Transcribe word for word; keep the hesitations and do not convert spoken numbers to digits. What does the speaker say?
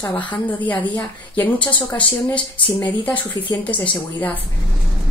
Trabajando día a día y en muchas ocasiones sin medidas suficientes de seguridad.